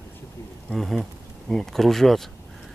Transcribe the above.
Ага. Вот, кружат.